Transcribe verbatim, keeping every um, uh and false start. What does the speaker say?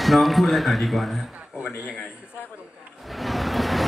น้องพูดอะไรหน่อยดีกว่านะฮะว่าวันนี้ยังไง